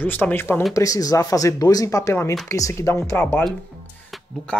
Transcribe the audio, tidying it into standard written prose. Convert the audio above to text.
Justamente para não precisar fazer dois empapelamentos, porque isso aqui dá um trabalho do